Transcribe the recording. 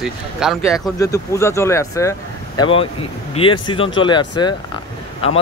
কারণ কি এখন যেহেতু পূজা চলে আসছে এবং বিয়ের সিজন চলে আসছে।